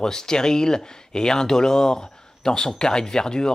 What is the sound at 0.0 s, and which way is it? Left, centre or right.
Speech, centre.